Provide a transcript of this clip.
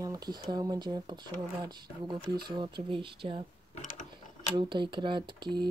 Janki hełm będziemy potrzebować, długopisu oczywiście, żółtej kredki.